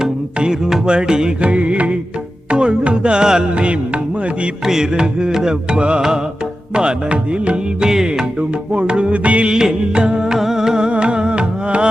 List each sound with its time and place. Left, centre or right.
0.3 s music: right
1.4 s music: right
4.6 s music: centre
7.8 s music: centre; by 9.5 s right
9.5 s music: centre